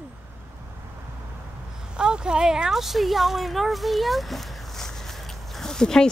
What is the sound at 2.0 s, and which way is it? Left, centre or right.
Speech, centre.